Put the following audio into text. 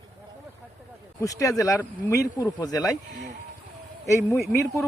কুষ্টিয়া জেলার মিরপুর উপজেলায়। এই মিরপুর।